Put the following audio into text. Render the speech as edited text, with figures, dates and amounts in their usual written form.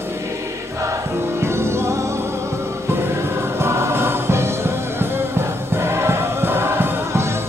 You are.